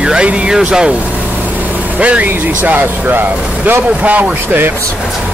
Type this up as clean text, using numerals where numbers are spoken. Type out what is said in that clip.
You're 80 years old. Very easy size to drive. Double power steps.